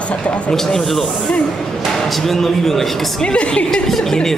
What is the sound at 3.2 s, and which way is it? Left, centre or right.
Speech, left.